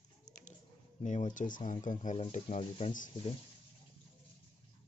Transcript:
Name వచ్చేసి Hong Kong Highland technology friends ఇది.